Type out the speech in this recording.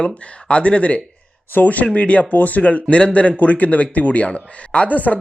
അതിനെതിരെ social media പോസ്റ്റുകൾ നിരന്തരം കുറിക്കുന്ന വ്യക്തി കൂടിയാണ്. അത്.